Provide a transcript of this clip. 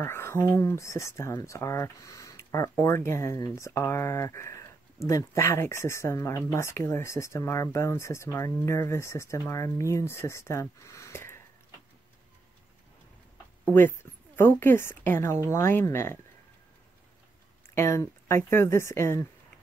Home systems, our organs, our lymphatic system, our muscular system, our bone system, our nervous system, our immune system. With focus and alignment, and I throw this in.